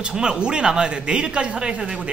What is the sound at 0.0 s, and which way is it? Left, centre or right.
A man's voice, centre.